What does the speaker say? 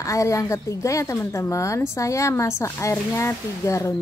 Air yang ketiga ya teman-teman, saya masak airnya 3 ronde.